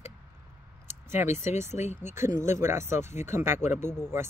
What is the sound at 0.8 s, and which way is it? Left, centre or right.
Speech, right.